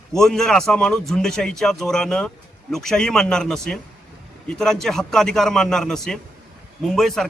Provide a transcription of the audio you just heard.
कोण जर असा माणूस झुंडशाहीच्या जोरानं लोकशाही मानणार नसेल, इतरांचे हक्क अधिकार मानणार नसेल, मुंबई सरकार.